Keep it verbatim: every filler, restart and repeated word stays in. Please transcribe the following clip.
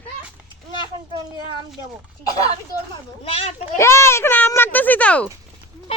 না, এখন তো আম দেবো। আমি দৌড় মারবো। না। এই, এখানে আম মাখতেছি তো।